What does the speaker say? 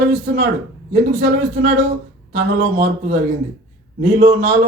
సెలవిస్తున్నాడు. ఎందుకు సెలవిస్తున్నాడు? తనలో మార్పు జరిగింది. నీలో నాలో.